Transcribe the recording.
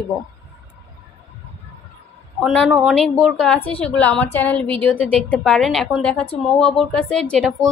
অন্যান্য অনেক বোরকা আছে, সেগুলো আমার চ্যানেল ভিডিওতে দেখতে পারেন। এখন দেখাচ্ছি মহুয়া বোরকা সেট, যেটা ফুল।